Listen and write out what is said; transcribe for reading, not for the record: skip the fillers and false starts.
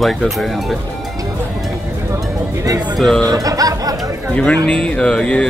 Bikers है यहाँ पे। इस इवेंट नहीं, ये।